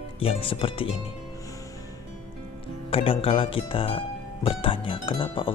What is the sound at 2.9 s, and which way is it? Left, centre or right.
Speech, left.